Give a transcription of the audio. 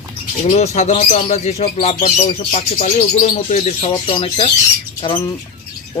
এগুলো সাধারণত আমরা যেসব লাভবার্ড বা ওইসব পাখি পালি ওগুলোর মতো এদের স্বভাবটা অনেকটা, কারণ।